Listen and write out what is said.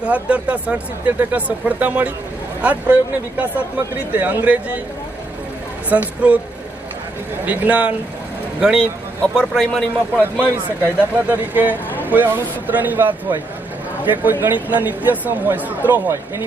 હાથ ધરતા 60-70% સફળતા મળી. આ જ પ્રયોગને વિકાસાત્મક રીતે અંગ્રેજી, સંસ્કૃત, વિજ્ઞાન, ગણિત અપર પ્રાઇમરીમાં પણ અજમાવી શકાય. દાખલા તરીકે કોઈ અણુસૂત્રની વાત હોય કે કોઈ ગણિતના નિત્યસમ હોય, સૂત્રો હોય, એની.